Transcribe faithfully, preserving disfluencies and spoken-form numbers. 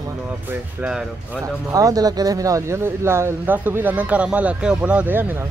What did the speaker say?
No, pues claro. ¿A dónde, vamos ¿A dónde la querés, mira? Yo la, el subir la no encaramala, quedo por lado de allá, mira.